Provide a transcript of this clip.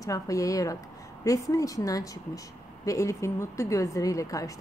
Etrafa yayarak resmin içinden çıkmış ve Elif'in mutlu gözleriyle karşılaşmış.